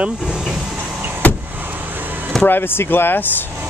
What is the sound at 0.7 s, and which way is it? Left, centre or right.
Vehicle, right.